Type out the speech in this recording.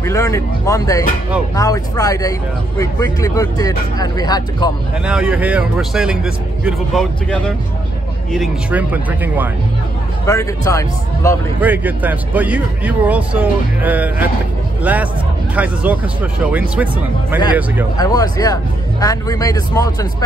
We learned it Monday. Oh. Now it's Friday. Yeah. We quickly booked it and we had to come. And now you're here and we're sailing this beautiful boat together, eating shrimp and drinking wine. Very good times. Lovely. Very good times. But you were also at the last Kaizers Orchestra show in Switzerland many years ago. I was, yeah. And we made a small